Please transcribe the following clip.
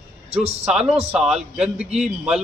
जो सालों साल गंदगी, मल।